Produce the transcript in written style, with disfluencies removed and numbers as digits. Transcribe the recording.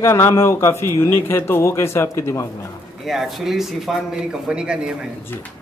का नाम है वो काफ़ी यूनिक है, तो वो कैसे आपके दिमाग में आया? ये एक्चुअली सिफान मेरी कंपनी का नेम है। जी।